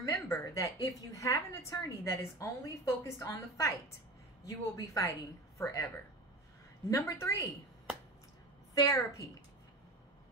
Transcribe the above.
Remember that if you have an attorney that is only focused on the fight, you will be fighting forever. Number 3, therapy.